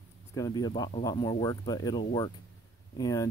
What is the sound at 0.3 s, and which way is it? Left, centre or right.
Speech, centre.